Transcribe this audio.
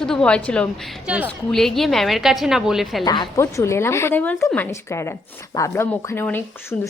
শুধু ভয় ছিল স্কুলে গিয়ে ম্যামের কাছে না বলে ফেলে। তারপর চলে এলাম কোথায় বলতো, মানিশ স্কোয়ারে। ভাবলাম ওখানে অনেক সুন্দর।